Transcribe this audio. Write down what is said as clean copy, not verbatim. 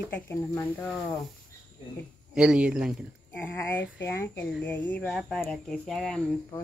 Que nos mandó Él y el ángel. Ajá, ese ángel de ahí va para que se hagan.